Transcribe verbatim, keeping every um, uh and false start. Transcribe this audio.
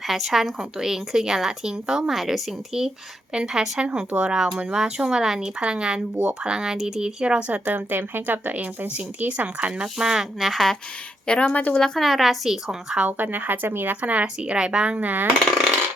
Passion ของตัวเอง คืออย่าละทิ้งเป้าหมายหรือสิ่งที่เป็น passion ของตัวเราเหมือนว่าช่วงเวลานี้พลังงานบวกพลังงานดีๆ ที่เราจะเติมเต็มให้กับตัวเองเป็นสิ่งที่สำคัญมากๆนะคะ เดี๋ยวเรามาดูลัคนาราศีของเขากันนะคะ จะมีลัคนาราศีอะไรบ้างนะ